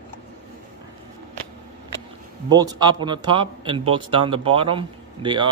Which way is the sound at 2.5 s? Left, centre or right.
Centre.